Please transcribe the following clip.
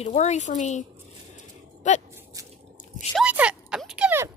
To worry for me. But should we? I'm gonna.